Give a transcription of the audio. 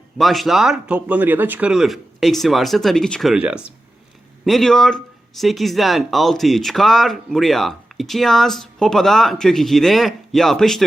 Başlar toplanır ya da çıkarılır. Eksi varsa tabii ki çıkaracağız. Ne diyor? 8'den 6'yı çıkar. Buraya 2 yaz. Hopa da kök 2'yi de yapıştır.